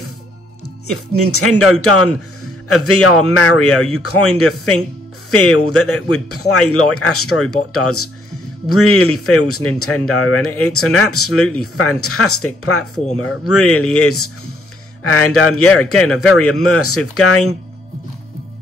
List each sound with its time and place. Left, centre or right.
0.8 s a man's voice: left